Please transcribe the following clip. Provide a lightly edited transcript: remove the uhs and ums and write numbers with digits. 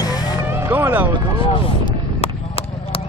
¿Cómo la botó?